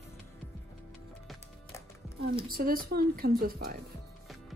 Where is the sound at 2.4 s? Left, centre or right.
Right.